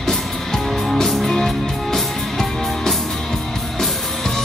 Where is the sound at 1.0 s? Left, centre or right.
Centre.